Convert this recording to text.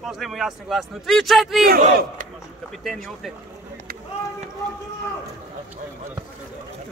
Pozdravimo jasno i glasno. 3, 4! Kapiteni ovde.